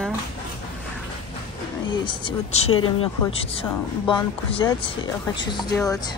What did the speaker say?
Есть вот черри, мне хочется банку взять. Я хочу сделать.